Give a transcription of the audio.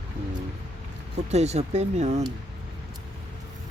포트에서 빼면.